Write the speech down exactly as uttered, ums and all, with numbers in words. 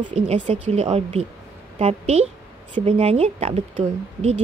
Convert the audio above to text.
In a circular orbit. Tapi sebenarnya tak betul. Dia.